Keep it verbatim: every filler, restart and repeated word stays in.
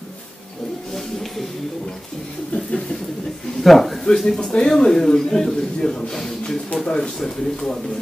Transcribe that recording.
Так. То есть не постоянно жгут этот держим, там, через полтора часа перекладываем.